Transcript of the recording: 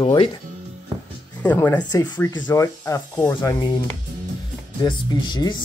And when I say freakazoid, of course I mean this species.